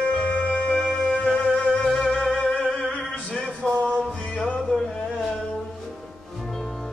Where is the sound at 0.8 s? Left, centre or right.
Centre.